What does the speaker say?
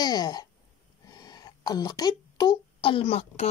القط المكار.